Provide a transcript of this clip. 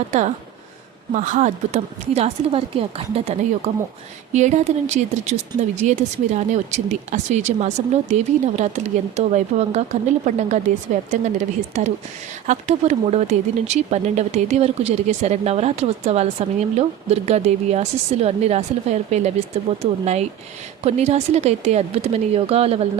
మహా అద్భుతం. ఈ రాశుల వారికి అఖండ ధనయోగము. ఏడాది నుంచి ఎదురు చూస్తున్న విజయదశమి రానే వచ్చింది. ఆశ్వయుజ మాసంలో దేవీ నవరాత్రులు ఎంతో వైభవంగా కన్నుల పండంగా దేశవ్యాప్తంగా నిర్వహిస్తారు. అక్టోబర్ 3వ తేదీ నుంచి 12వ తేదీ వరకు జరిగే శరన్నవరాత్రి ఉత్సవాల సమయంలో దుర్గాదేవి ఆశీస్సులు అన్ని రాశుల వారిపై లభిస్తూ పోతూ ఉన్నాయి. కొన్ని రాశులకైతే అద్భుతమైన యోగాల వలన.